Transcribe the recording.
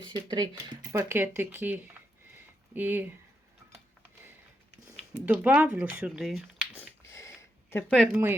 Всі три пакетики і добавлю сюди. Тепер ми